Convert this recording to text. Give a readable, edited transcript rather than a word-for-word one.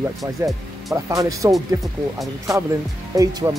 X, Y, Z. But I found it so difficult as I'm traveling, A, to where